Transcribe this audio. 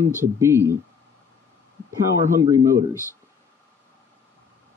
To be power-hungry motors.